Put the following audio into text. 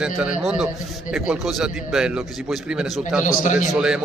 Nel mondo è qualcosa di bello che si può esprimere soltanto attraverso le emozioni.